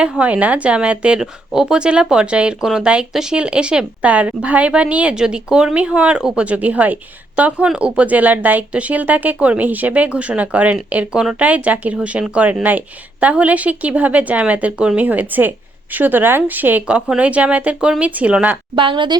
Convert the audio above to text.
হয় না। জামায়াতের উপজেলা পর্যায়ের কোনো দায়িত্বশীল এসে তার ভাইবা নিয়ে যদি কর্মী হওয়ার উপযোগী হয়, তখন উপজেলার দায়িত্বশীল তাকে কর্মী হিসেবে ঘোষণা করেন। এর কোনোটাই জাকির হোসেন করেন নাই। তাহলে সে কিভাবে জামায়াতের কর্মী হয়েছে? সুতরাং সে কখনোই জামায়াতের কর্মী ছিল না। বাংলাদেশ।